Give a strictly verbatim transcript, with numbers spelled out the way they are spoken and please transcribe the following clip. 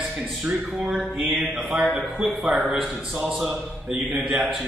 Mexican street corn and a fire, a quick fire roasted salsa that you can adapt to